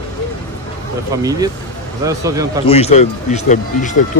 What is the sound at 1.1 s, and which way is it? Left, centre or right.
Speech, centre.